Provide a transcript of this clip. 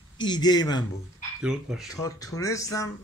ایده من بود. درود بر شما. تا تونستم.